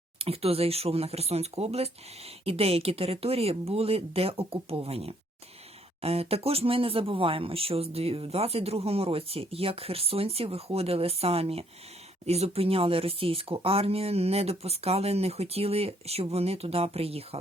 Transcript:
І хто зайшов на Херсонську область, і деякі території були деокуповані. Також ми не забуваємо, що в 22-му році, як херсонці виходили самі і зупиняли російську армію, не допускали, не хотіли, щоб вони туди приїхали.